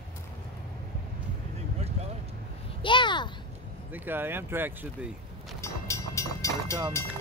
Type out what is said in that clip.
Anything good coming? Yeah. I think Amtrak should be. Here it comes.